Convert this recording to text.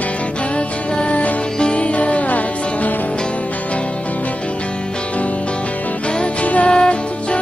How'd you like to be a rock star? How'd you like to